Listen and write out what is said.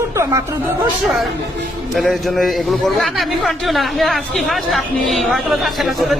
ছোট, মাত্র 2 বছর। তাহলে এর জন্য এগুলো করবেন? না, আমি কন্টিনিউ না, আমি আজকে ফার্স্ট। আপনি হয়তো।